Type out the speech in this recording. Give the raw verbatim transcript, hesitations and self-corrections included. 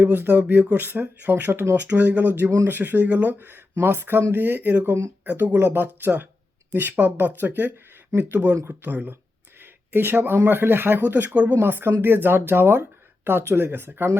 বছর বিয়ে করছে, সংসারটা নষ্ট হয়ে গেল, জীবনটা শেষ হয়ে গেল। মাঝখান দিয়ে এরকম এতগুলা বাচ্চা, নিষ্পাপ বাচ্চাকে মৃত্যুবরণ করতে হলো। এইসব আমরা খালি হাই হতাশ করবো, মাঝখান দিয়ে যার যাওয়ার তার চলে গেছে, কান্না।